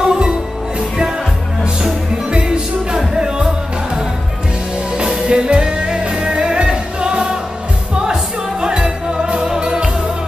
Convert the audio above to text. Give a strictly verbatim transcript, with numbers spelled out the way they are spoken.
Για να σου θυμίζω κάθε ώρα και λέω πως κι εγώ.